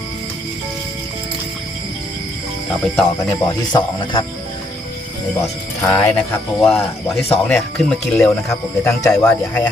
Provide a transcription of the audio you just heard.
เราไปต่อกันในบ่อที่2นะครับ ในบ่อสุดท้ายนะครับ เพราะว่าบ่อที่2เนี่ยขึ้นมากินเร็วนะครับ ผมเลยตั้งใจว่าเดี๋ยวให้